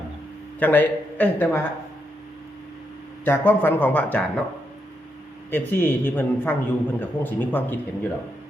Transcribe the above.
จังไดเอ๊ะแต่ว่า จากความฝันของพระอาจารย์เนาะ FC ที่เพิ่นฟังอยู่เพิ่นก็คงสิมีความคิดเห็นอยู่ดอก